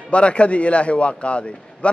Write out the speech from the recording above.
Barakadii Ilaahay waa qaaday.